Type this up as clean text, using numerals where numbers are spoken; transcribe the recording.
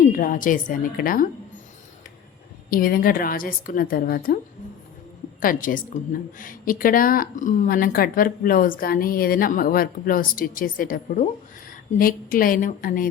Draw చేశాను. ఇక్కడ ఈ విధంగా డ్రా చేసుకున్న తర్వాత కట్ చేసుకుంటున్నాను. ఇక్కడ మనం cut work blouse కానీ ఏదైనా work blouse stitch చేసేటప్పుడు నెక్ లైన్ అనేది.